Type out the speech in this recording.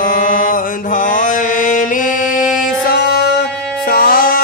धा नी सा सा।